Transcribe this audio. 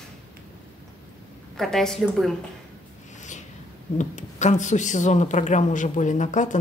Катаясь любым. К концу сезона программа уже более накатана.